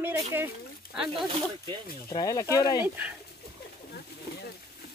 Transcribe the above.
Mire que. Ah, no, no. Traela aquí, Brian.